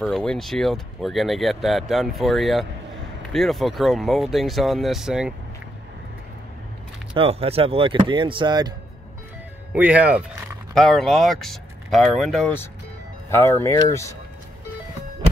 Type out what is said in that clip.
For a windshield, we're gonna get that done for you. Beautiful chrome moldings on this thing. Oh, let's have a look at the inside. We have power locks, power windows, power mirrors.